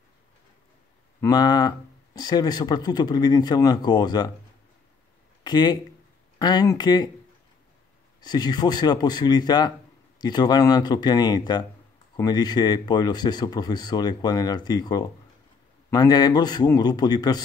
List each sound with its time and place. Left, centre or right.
1.2 s speech: centre
5.4 s speech: centre
8.2 s speech: centre